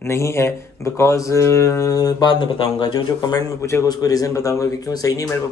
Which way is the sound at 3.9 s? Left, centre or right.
Left.